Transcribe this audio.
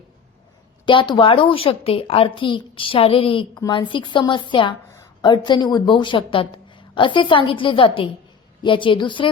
त्यात वाढ होऊ शकते. आर्थिक, शारीरिक, मानसिक समस्या, अडचणी उद्भवू शकतात असे सांगितले जाते. याचे दुसरे.